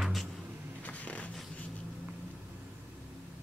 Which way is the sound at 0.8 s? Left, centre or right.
Left.